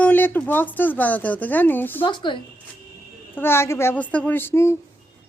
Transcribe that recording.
হলে একটু বক্স টক্স বাজাতে হতো জানিস। বক্স কই? তোরা আগে ব্যবস্থা করিসনি।